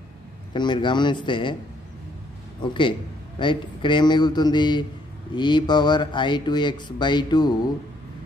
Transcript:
ఇక్కడ మీరు గమనిస్తే, ఓకే రైట్, ఇక్కడ ఏం మిగులుతుంది? E power I2x by 2.